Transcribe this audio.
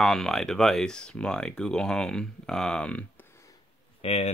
On my device, my Google Home, and